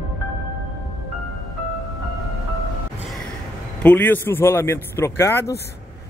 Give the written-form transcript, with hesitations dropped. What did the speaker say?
Polias com os rolamentos trocados.